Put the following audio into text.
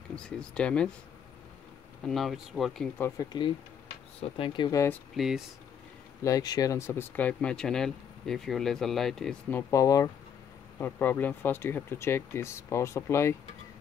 You can see it's damaged, and now it's working perfectly. So thank you guys. Please like, share and subscribe my channel. If your laser light is no power or problem, first you have to check this power supply.